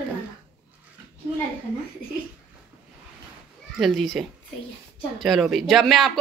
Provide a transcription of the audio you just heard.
क्यों ना लिखना? जल्दी से। सही है, चलो। चलो भाई, जब मैं आपको।